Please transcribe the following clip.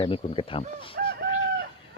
มีคนกระทำ